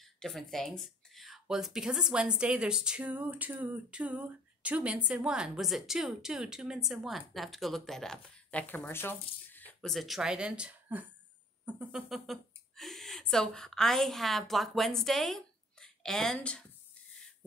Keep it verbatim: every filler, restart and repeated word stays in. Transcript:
Different things. Well, it's because it's Wednesday, there's two, two, two, two mints in one. Was it two, two, two mints in one? I have to go look that up. That commercial. Was it Trident? So I have Block Wednesday and